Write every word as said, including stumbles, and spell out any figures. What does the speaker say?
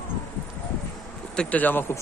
প্রত্যেকটা জামা খুব।